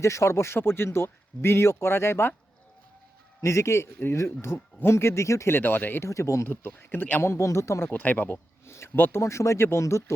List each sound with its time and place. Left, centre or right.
0.0 s speech: left
3.4 s speech: left
5.5 s speech: left
6.1 s speech: left
6.5 s speech: left
7.2 s speech: left
7.9 s speech: left
8.6 s speech: left
9.2 s speech: left